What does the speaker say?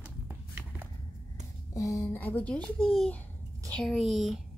And I would usually carry